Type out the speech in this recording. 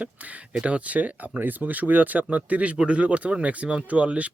এটা হচ্ছে আপনার স্মোকিং সুবিধা হচ্ছে আপনার 30 বডি হলে করতে পারেন, ম্যাক্সিমাম 44।